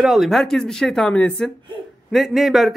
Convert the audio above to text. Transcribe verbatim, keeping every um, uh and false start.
Alayım. Herkes bir şey tahmin etsin. Ne, ne Berkay?